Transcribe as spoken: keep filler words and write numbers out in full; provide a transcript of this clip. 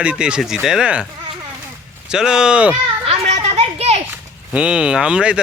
বাড়িতে এসেছি, তাই না? চলো। আমরা তাদের গেস্ট। হুম, আমরাই।